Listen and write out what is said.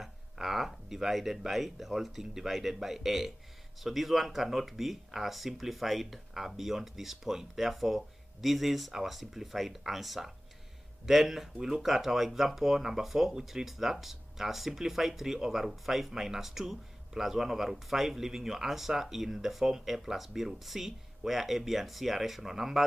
divided by the whole thing divided by a. So this one cannot be simplified beyond this point. Therefore, this is our simplified answer. Then we look at our example number 4, which reads that simplify 3 over root 5 minus 2 plus 1 over root 5, leaving your answer in the form a plus b root c, where a, b, and c are rational numbers.